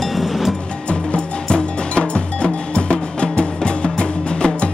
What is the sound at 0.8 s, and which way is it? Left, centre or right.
Cowbell, left.